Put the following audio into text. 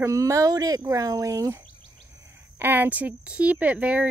Promote it growing and to keep it very